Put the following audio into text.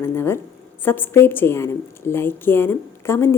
കാണുന്നവർ സബ്സ്ക്രൈബ് ചെയ്യാനും ലൈക്ക് ചെയ്യാനും കമൻറ്റ്.